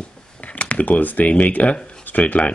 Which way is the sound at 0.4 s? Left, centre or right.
Left.